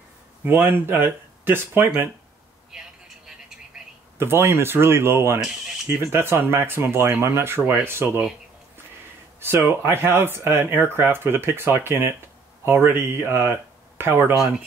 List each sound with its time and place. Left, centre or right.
0.5 s speech: right
3.3 s a sound: centre
4.2 s speech: right
9.4 s speech: right